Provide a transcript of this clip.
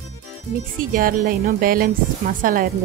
Mixie ஜாரில் இன்னும் balance masala இருந்தது.